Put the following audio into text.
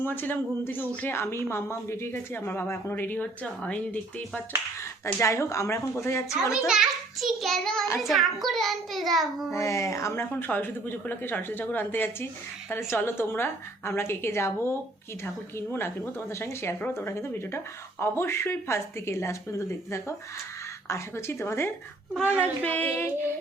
ঘুমাচ্ছিলাম, ঘুম থেকে উঠে আমি মাম্মাম রেডি হয়ে গেছি। আমার বাবা এখনও রেডি হচ্ছে, হয়নি, দেখতেই পাচ্ছ। তা যাই হোক, আমরা এখন কোথায় যাচ্ছি বলো তো? কেন? আচ্ছা। ঠাকুর আনতে যাবো। হ্যাঁ, আমরা এখন সরস্বতী পুজো উপলক্ষে সরস্বতী ঠাকুর আনতে যাচ্ছি। তাহলে চলো তোমরা, আমরা কে কে যাবো, কি ঠাকুর কিনবো না কিনবো তোমাদের সঙ্গে শেয়ার করবো। তোমরা কিন্তু ভিডিওটা অবশ্যই ফার্স্ট থেকে লাস্ট পর্যন্ত দেখতে থাকো। আশা করছি তোমাদের ভালো লাগবে।